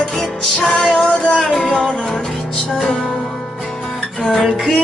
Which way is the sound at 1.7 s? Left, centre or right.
Centre.